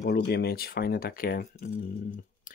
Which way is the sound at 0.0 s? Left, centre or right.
Left.